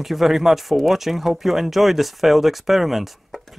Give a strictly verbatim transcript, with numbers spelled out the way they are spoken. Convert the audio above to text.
Thank you very much for watching. Hope you enjoyed this failed experiment.